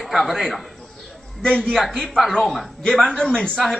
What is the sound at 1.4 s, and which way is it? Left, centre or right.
A man's voice, centre.